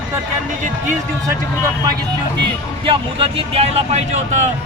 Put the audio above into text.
तर त्यांनी जी 30 दिवसाची मुदत मागितली होती त्या मुदतीत द्यायला पाहिजे होतं.